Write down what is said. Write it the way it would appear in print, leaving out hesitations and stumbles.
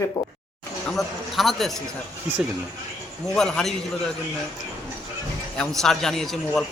Report. আমরা থানাতে এসেছি স্যার। কিসের জন্য? মোবাইল হারিয়ে গেছিলো, তার জন্য। এখন স্যার জানিয়েছে মোবাইল।